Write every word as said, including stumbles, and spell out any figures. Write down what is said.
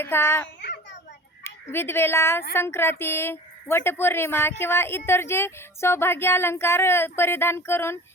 एका विधवेला संक्रांती, वटपौर्णिमा किंवा इतर जे सौभाग्य अलंकार परिधान करून.